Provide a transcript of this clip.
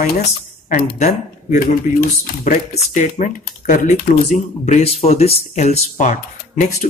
Minus, and then we are going to use break statement, curly closing brace for this else part. Next